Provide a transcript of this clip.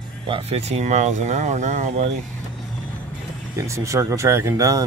About 15 miles an hour now, buddy. Getting some circle tracking done.